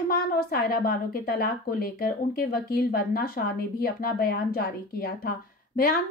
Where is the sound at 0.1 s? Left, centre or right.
Left.